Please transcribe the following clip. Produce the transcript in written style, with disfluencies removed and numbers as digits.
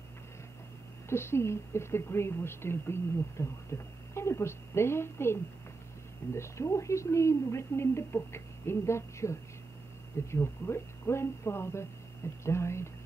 To see if the grave was still being looked after. And it was there then. And they saw his name written in the book in that church, that your great-grandfather had died.